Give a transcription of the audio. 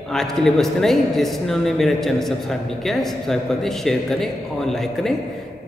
आज के लिए बस इतना ही। जिसने मेरा चैनल सब्सक्राइब नहीं किया है, सब्सक्राइब कर दें, शेयर करें और लाइक करें।